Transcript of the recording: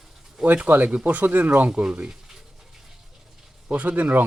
Wait করা লাগবে, পরশু দিন রং করবি, পরশু দিন রং।